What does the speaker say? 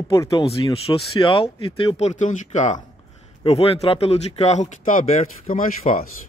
O portãozinho social e tem o portão de carro. Eu vou entrar pelo de carro que está aberto, fica mais fácil.